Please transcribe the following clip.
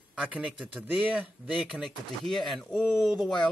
are connected to there, they're connected to here, and all the way